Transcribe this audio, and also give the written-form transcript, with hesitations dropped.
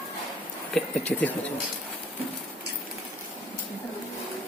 Okay, వచ్చి తీసుకొచ్చి.